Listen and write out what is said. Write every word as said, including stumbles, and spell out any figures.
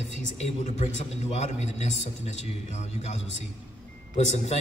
If he's able to bring something new out of me, then that's something that you, uh, you guys will see. Listen, thank